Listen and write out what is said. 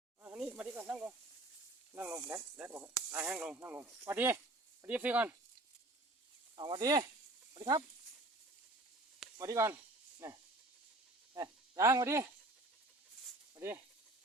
มาทางนี้มาดีก่อนนั่งลง นั่งลงแดดแดดบอกนั่งลงนั่งลงสวัสดีสวัสดี FC ก่อน เอาสวัสดีสวัสดีครับ สวัสดีก่อนเนี่ย เนี่ยยังสวัสดี สวัสดี